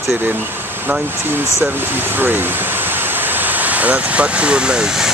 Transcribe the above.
In 1973, and that's Batur Lake.